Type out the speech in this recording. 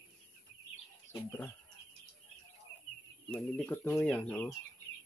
Sobra. Malilikot ho yan, oh.